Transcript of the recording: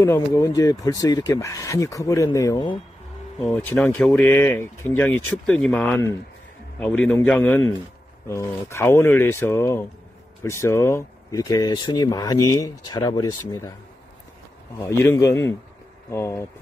나무가 언제 벌써 이렇게 많이 커버렸네요. 지난 겨울에 굉장히 춥더니만 우리 농장은 가온을 해서 벌써 이렇게 순이 많이 자라버렸습니다. 이런 건